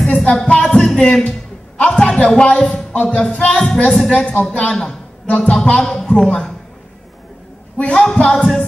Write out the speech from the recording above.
Is a party named after the wife of the first president of Ghana, Dr. Kwame Nkrumah. We have parties.